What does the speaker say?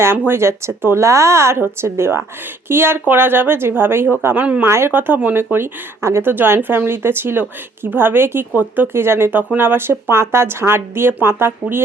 ব্যায়াম হয়ে যাচ্ছে, তোলা আর হচ্ছে দেওয়া। কি আর করা যাবে, যেভাবেই হোক। আমার মায়ের কথা মনে করি, আগে তো জয়েন্ট ফ্যামিলিতে ছিল, কিভাবে কি করতো কে জানে। তখন আবার সে পাতা ঝাঁট দিয়ে পাতা কুড়িয়ে।